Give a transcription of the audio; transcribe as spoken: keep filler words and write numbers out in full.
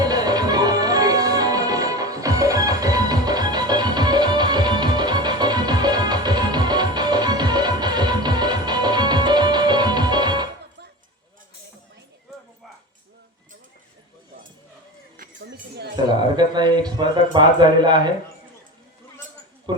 चला, हरकत नाही, एक स्पर्धक बाद झालेला आहे.